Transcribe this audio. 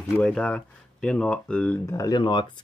Review aí da Lenoxx.